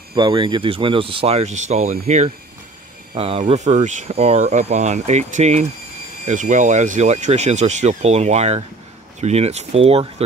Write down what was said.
But we're gonna get these windows and sliders installed in here. Roofers are up on 18, as well as the electricians are still pulling wire through units 4.